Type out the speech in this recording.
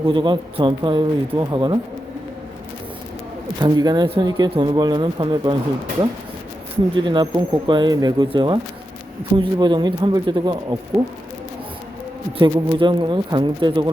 구조가 전판으로 유도하거나 단기간에 손쉽게 돈을 벌려는 판매 방식과 품질이 나쁜 고가의 내구재와 품질 보장 및 환불 제도가 없고 재고 보장금은 강제적으로.